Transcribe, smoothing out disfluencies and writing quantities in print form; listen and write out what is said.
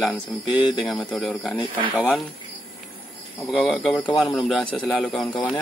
Lahan sempit dengan metode organik kawan-kawan. Apa kabar kawan? Mudah-mudahan sehat selalu kawan-kawan ya.